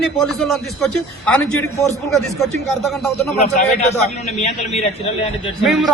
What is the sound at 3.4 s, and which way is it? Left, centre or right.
A man's voice, centre.